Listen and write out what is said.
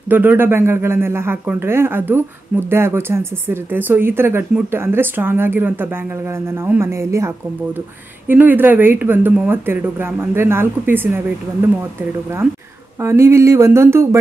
ದೊಡ್ಡ ದೊಡ್ಡ ಬ್ಯಾಂಗಲ್ಗಳನ್ನೆಲ್ಲ ಹಾಕ್ಕೊಂಡ್ರೆ ಅದು ಮುದ್ದೆ ಆಗೋ ಚಾನ್ಸಸ್ ಇರುತ್ತೆ. ಸೊ ಈ ಥರ ಗಟ್ಮುಟ್ಟು ಅಂದರೆ ಸ್ಟ್ರಾಂಗ್ ಆಗಿರುವಂಥ ಬ್ಯಾಂಗಲ್ಗಳನ್ನು ನಾವು ಮನೆಯಲ್ಲಿ ಹಾಕ್ಕೊಬೋದು. ಇನ್ನು ಇದರ ವೆಯ್ಟ್ ಬಂದು 32 ಗ್ರಾಮ್, ಅಂದರೆ 4 ಪೀಸಿನ ವೆಯ್ಟ್ ಬಂದು 32 ಗ್ರಾಮ್. ನೀವಿಲ್ಲಿ ಒಂದೊಂದು